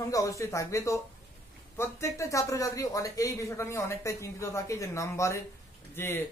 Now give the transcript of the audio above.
সঙ্গে অবশ্যই থাকবে। তো প্রত্যেকটা ছাত্রছাত্রী এই বিষয়টা নিয়ে অনেকটাই চিন্তিত থাকে যে নাম্বারের যে।